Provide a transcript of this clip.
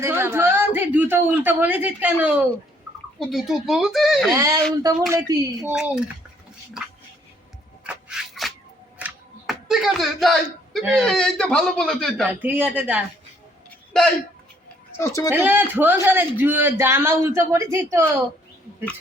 শোন শোন, তুই জুতো উল্টো বলেছিস কেন? ও দুটো বলছি। হ্যাঁ, উল্টো বলেছিস। ও ঠিক আছে, যাই। তুমি এইটা ভালো বলেছো এটা। হ্যাঁ, ঠিক আছে, যা। যাই সবসময় তো। হ্যাঁ, শোন শোন, জামা উল্টো পড়েছিস তো।